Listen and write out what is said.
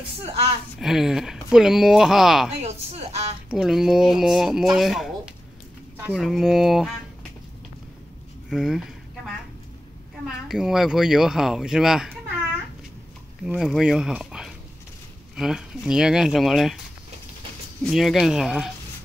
刺啊！嗯，不能摸哈。那有刺啊！不能摸摸摸，不能摸。嗯。干嘛？干嘛？跟外婆友好是吧？干嘛？跟外婆友好。啊！你要干什么嘞？你要干啥？